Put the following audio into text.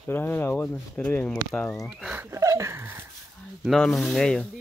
Pero es la onda, pero bien montado, ¿no? No, no son ellos.